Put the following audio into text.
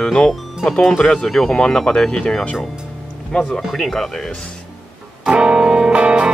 の、トーンとりあえず両方真ん中で弾いてみましょう。まずはクリーンからです。